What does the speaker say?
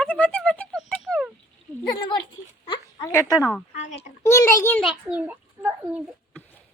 മതി, മതി, മതി, പൊട്ടിക്കോ. ഇതൊന്ന് പൊട്ടി. കെട്ടണോ? ആ, കെട്ടണം. ഇങ്ങന്തെ, ഇങ്ങന്തെ, ഇങ്ങന്തെ, ഇങ്ങന്തെ.